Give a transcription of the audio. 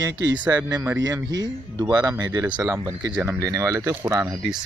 है कि ईसा इब्ने मरियम ही दोबारा मेहदी अलैहिस्सलाम बन के जन्म लेने वाले थे। कुरान हदीस।